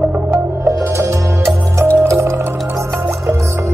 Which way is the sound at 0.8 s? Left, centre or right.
Right.